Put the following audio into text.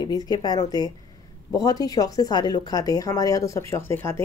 भी इसके फ़ैन होते हैं। बहुत ही शौक़ से सारे लोग खाते हैं, हमारे यहाँ तो सब शौक़ से खाते हैं।